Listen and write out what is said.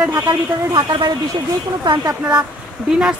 ঢাকার ভিতরে, ঢাকার বাইরে, বিশ্বের যে কোনো প্রান্তে আপনারা ডিনার।